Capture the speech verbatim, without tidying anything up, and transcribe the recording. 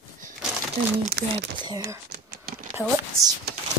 Then we grab their pellets.